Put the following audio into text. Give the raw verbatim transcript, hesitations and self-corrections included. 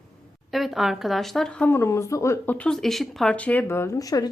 Evet arkadaşlar, hamurumuzu otuz eşit parçaya böldüm. Şöyle.